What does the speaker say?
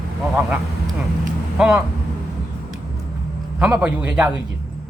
เอาของละ เพราะว่าเขามาประยุกต์เฮ็ดอย่างอื่นกิน